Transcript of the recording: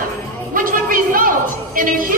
Which would result in a